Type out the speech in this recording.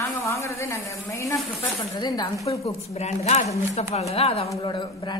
நாங்கள் வாங்குறது, நாங்கள் மெயினாக ப்ரிஃபர் பண்ணுறது இந்த uncle cooks brand தான். அது முஸ்தபால தான், அது அவங்களோட பிராண்ட்.